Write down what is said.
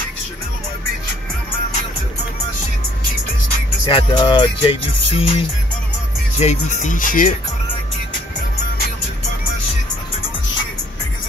Got the JVC shit.